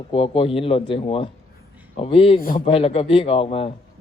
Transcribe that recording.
กลัวหินหล่นใส่หัว เอาวิ่งเข้าไปแล้วก็วิ่งออกมา